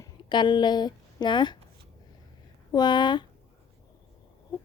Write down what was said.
กันเลยนะ ว่า